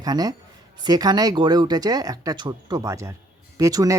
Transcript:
সেখানেই গড়ে উঠেছে একটা ছোট্ট বাজার। পেছনে।